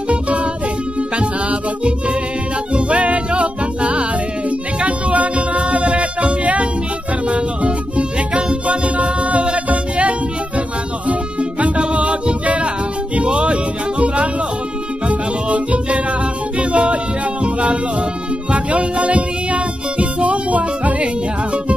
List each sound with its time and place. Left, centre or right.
1.1 s music: right
2.7 s music: right
11.6 s music: right
18.5 s music: right